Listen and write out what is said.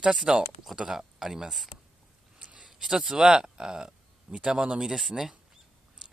2つのことがあります。一つは、御霊の実ですね。